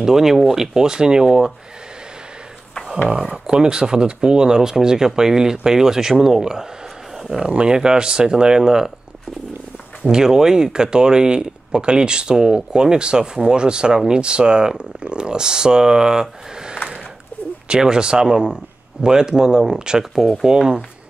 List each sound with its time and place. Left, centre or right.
0.0 s speech: centre
0.7 s speech: centre
3.4 s speech: centre
10.0 s speech: centre